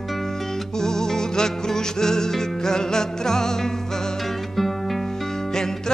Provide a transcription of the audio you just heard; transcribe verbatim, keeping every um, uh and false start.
O da Cruz de Calatrava. Entre